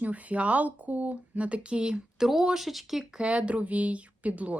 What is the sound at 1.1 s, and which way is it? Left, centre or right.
Speech, right.